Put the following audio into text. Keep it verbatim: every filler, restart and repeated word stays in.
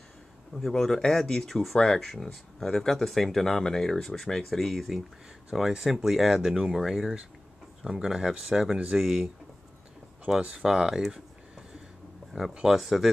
Okay, well, to add these two fractions, uh, they've got the same denominators, which makes it easy. So I simply add the numerators. So I'm gonna have seven z plus five uh, plus uh, this.